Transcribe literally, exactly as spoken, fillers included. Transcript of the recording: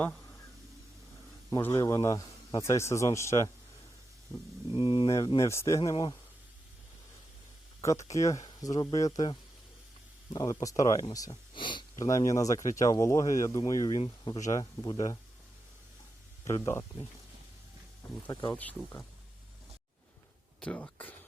Можливо, на, на цей сезон ще не, не встигнемо катки зробити, але постараємося. Принаймні на закриття вологи, я думаю, він вже буде придатний. Ось така от штука. Так.